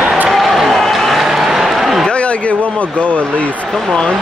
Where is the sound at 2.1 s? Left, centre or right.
Left.